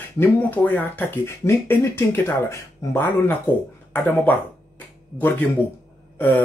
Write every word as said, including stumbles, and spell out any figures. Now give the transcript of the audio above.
Ni moto ya taki ni anything ketala mbalo nako Adama Barrow, Gorgui Mboup.